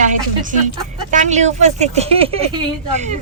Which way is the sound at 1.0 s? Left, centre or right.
Right.